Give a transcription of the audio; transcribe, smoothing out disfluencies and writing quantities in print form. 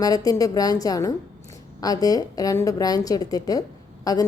മരത്തിന്റെ ബ്രാഞ്ചാണ് അത്. രണ്ട് ബ്രാഞ്ച് എടുത്തിട്ട് അതിന്.